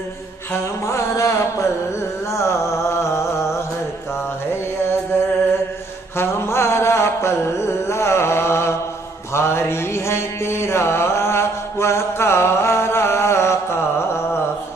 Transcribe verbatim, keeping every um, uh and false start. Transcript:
हमारा पल्ला, हर का है अगर हमारा पल्ला, भारी है तेरा वक़ार आका।